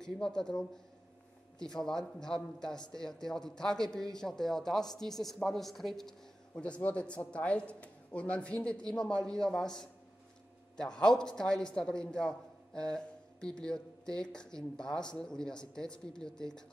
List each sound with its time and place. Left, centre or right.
0.0 s a man's voice: centre
6.5 s a man's voice: centre